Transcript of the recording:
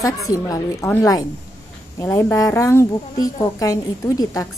Transaksi melalui online. Nilai barang bukti kokain itu ditaksir.